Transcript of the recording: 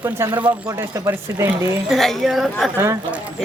చంద్రబాబు కోటేస్తే పరిస్థితి ఏంటి? అయ్యో. ఆ?